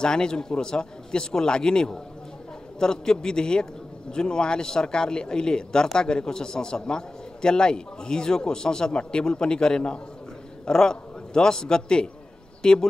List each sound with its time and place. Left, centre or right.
0.0 s a man's voice: centre